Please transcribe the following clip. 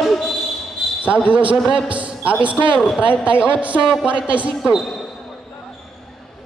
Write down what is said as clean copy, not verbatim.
Substitution reps. Ang score, 38-45.